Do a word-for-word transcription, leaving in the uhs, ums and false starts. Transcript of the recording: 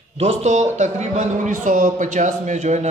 दोस्तों, तकरीबन उन्नीस सौ पचास में जो है ना।